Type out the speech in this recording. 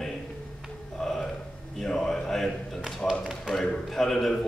You know, I had been taught to pray repetitively.